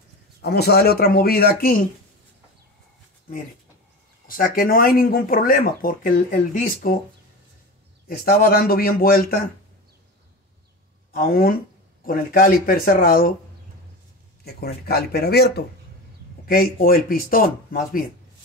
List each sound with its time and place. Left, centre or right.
0.4 s speech: left
4.3 s speech: left
8.1 s speech: left
11.1 s speech: left
14.4 s speech: left